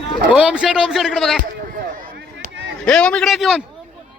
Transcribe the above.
ओम शेठ, ओम शेठ, इकडे बघा. ए ओम, इकडे की ओम.